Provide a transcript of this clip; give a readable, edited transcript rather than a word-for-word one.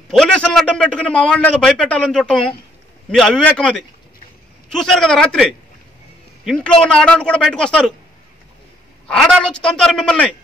పోలీసులను అడ్డం పెట్టుకుని మా వాళ్ళని ఏదో భయపెట్టాలని చూడటం మీ అవివేకం. అది చూశారు కదా, రాత్రి ఇంట్లో ఉన్న ఆడాళ్ళు కూడా బయటకు వస్తారు, ఆడాళ్ళు వచ్చి తంతారు మిమ్మల్ని.